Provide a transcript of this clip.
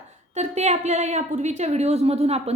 तर ते आपल्याला यापूर्वीच्या व्हिडिओजमधून आपण.